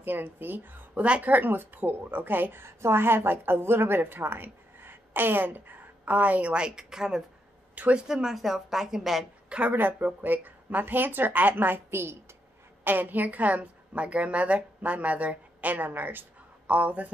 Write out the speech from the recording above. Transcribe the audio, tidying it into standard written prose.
In and see. Well, that curtain was pulled, okay? So I had like a little bit of time. And I like kind of twisted myself back in bed, covered up real quick. My pants are at my feet. And here comes my grandmother, my mother, and a nurse all at the